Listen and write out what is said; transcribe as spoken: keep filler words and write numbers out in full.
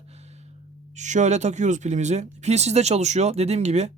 Şöyle takıyoruz pilimizi. Pilsiz de çalışıyor dediğim gibi.